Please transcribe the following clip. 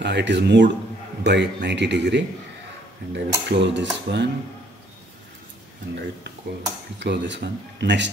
It is moved by 90 degree, and I will close this one, and I will close this one. Next.